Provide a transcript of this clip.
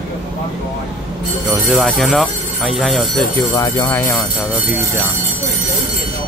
98圈喽，啊，1394 758中汉样，操作 PP 这样。